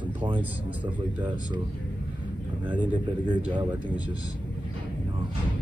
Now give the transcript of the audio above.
Some points and stuff like that. So, I mean, I think they played a great job. I think it's just, you know,